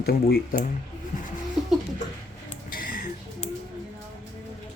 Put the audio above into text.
Tang buhi ta.